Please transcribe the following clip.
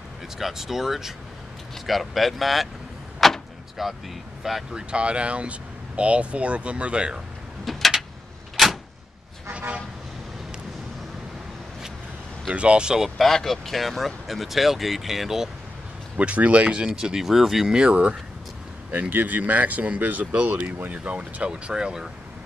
It's got storage, it's got a bed mat, and it's got the factory tie downs. All four of them are there. There's also a backup camera and the tailgate handle, which relays into the rear view mirror and gives you maximum visibility when you're going to tow a trailer.